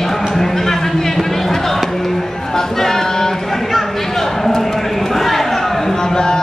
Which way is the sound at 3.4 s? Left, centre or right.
Centre.